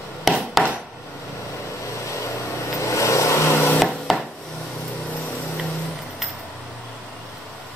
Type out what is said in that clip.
(no speech)